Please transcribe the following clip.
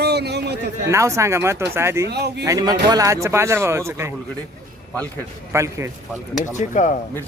नाव सांगा महत्वाचं आधी आणि मग बोला आजचं बाजारभावाचं काय. हुलगडे, पालखेड. पालखेड. पालखेड. मिरची का? मिरची.